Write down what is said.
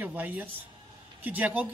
Y years कि Jacob.